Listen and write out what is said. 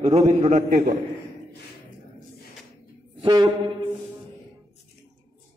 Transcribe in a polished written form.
Rabindranath Tagore. So.